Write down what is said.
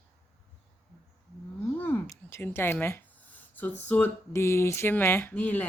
ชื่นใจไหม สุด ดีใช่ไหม ๆ นี่แหละ